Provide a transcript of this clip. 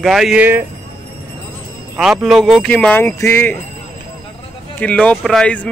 गाय है। आप लोगों की मांग थी कि लो प्राइस।